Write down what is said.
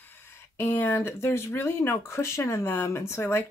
And there's really no cushion in them. And so I like